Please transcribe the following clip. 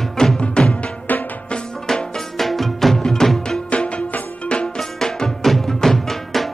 (no speech)